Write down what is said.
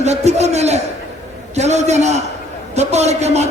ವ್ಯಕ್ತಿಗಳ ಮೇಲೆ ಕೆಲವು ಜನ ದಬ್ಬಾಳಿಕೆ.